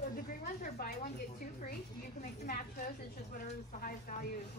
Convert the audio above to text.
The green ones are buy one, get two free. You can mix and match those. It's just whatever is the highest value is.